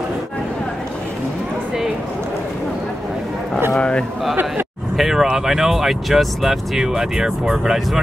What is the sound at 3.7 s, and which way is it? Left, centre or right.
Speech, centre.